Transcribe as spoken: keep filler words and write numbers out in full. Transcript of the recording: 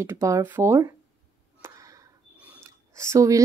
To power four. So we'll